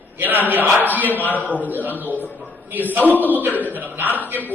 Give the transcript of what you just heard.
ஏன்னா அங்கே ஆட்சியே மாறப்போகுது. அங்க ஓபன் பண்ணணும். நீங்க சவுத் மட்டும் எடுத்துக்க, நம்ம நார்த்துக்கே.